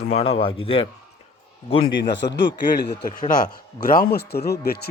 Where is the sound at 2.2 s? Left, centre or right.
Left.